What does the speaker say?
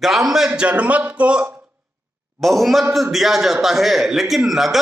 ग्राम में जनमत को बहुमत दिया जाता है, लेकिन नगर